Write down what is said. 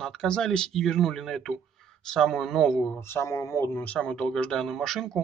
Отказались и вернули на эту самую новую, самую модную, самую долгожданную машинку.